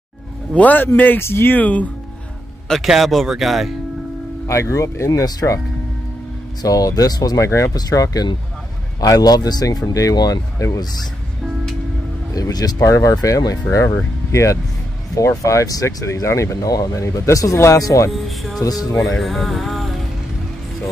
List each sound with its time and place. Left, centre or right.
0.6 s speech: left
1.6 s speech: left
2.8 s speech: centre
4.5 s speech: left
5.2 s speech: left
6.6 s speech: left
7.4 s speech: left
7.7 s speech: left
12.4 s speech: left
13.9 s speech: left
16.1 s speech: left
17.0 s speech: left
18.6 s speech: left
19.0 s speech: centre